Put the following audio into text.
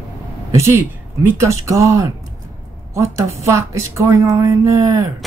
You see, Mika's gone. What the fuck is going on in there?